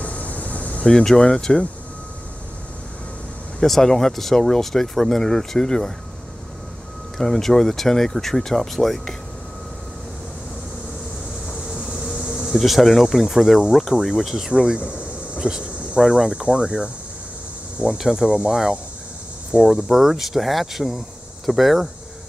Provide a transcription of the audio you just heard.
Are you enjoying it too? I guess I don't have to sell real estate for a minute or two, do I? Kind of enjoy the 10-acre Treetops Lake. They just had an opening for their rookery, which is really just right around the corner here, 1/10 of a mile, for the birds to hatch and to bear.